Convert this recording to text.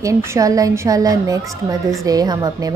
इंशाल्लाह इंशाल्लाह next mother's day हम अपने।